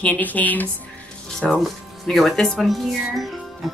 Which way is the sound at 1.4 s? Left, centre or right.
Centre.